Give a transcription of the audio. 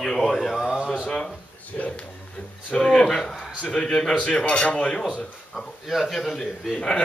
Jo, ja. Se sa? Se të ke merë se e pa kam dhe jo, se. Apo, ja, tjetër le.